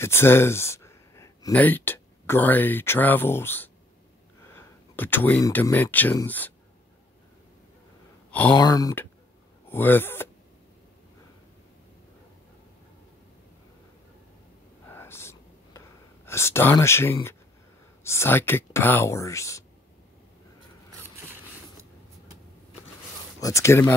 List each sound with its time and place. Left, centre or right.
0.0 s speech: centre
8.3 s speech: centre
14.9 s whispering: centre
18.0 s speech: centre
23.4 s speech: centre